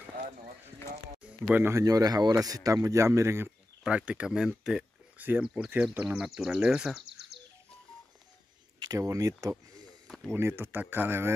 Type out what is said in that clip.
Bueno, señores, ahora sí estamos ya, miren, prácticamente 100% en la naturaleza. Qué bonito, bonito está acá de ver.